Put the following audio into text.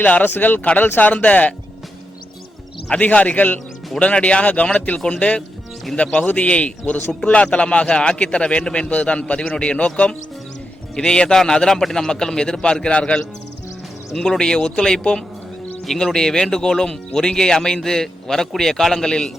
அரசுகள், கடல் சார்ந்த அதிகாரிகள் உடனடியாக கவனத்தில் கொண்டு இந்த பகுதியை ஒரு சுற்றுலா தலமாக ஆக்கித்தர வேண்டும் என்பதுதான் பதிவினுடைய நோக்கம். இதையே தான் அதிராம்பட்டினம் மக்களும் எதிர்பார்க்கிறார்கள். உங்களுடைய ஒத்துழைப்பும் எங்களுடைய வேண்டுகோளும் ஒருங்கே அமைந்து வரக்கூடிய காலங்களில்.